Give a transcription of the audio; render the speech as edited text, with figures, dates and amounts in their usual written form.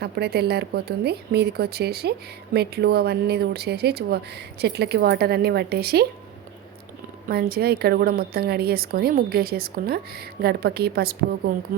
అప్పుడే తెల్లారిపోతుంది. మీదికి వచ్చేసి మెట్లు అవన్నీ తుడిచేసి చెట్లకి వాటర్ అన్నీ పట్టేసి మంచిగా ఇక్కడ కూడా మొత్తం కడిగేసుకొని ముగ్గేసేసుకున్న. గడపకి పసుపు కుంకుమ.